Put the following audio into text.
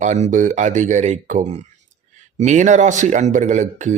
அன்பு அதிகரிக்கும். மீனராசி அன்பர்களுக்கு